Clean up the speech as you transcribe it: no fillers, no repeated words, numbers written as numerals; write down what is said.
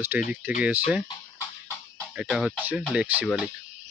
এই দিক থেকে এসে এটা হচ্ছে লেক শিবালিক।